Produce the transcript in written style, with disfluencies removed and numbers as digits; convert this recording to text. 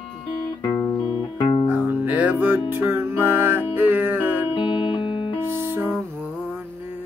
I'll never turn my head. Someone new.